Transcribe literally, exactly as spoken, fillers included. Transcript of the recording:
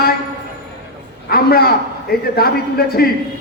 আমরা এই যে দাবি তুলেছি।